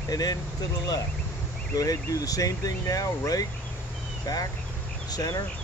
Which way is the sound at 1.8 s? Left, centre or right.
Left.